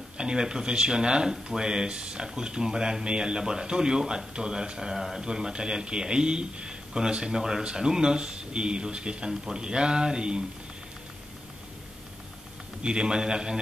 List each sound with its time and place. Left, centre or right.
0.2 s a man's voice: centre
12.8 s a man's voice: centre